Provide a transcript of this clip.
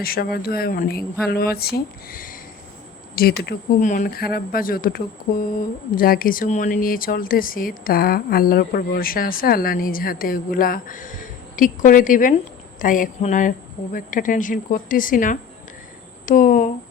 সবার দোয়ায় অনেক ভালো আছি। যেতটুকু মন খারাপ বা যতটুকু যা কিছু মনে নিয়ে চলতেছি তা আল্লাহর উপর ভরসা আছে, আল্লাহ নিজ হাতে ওগুলা ঠিক করে দিবেন। তাই এখন আর খুব একটা টেনশন করতেছি না। তো।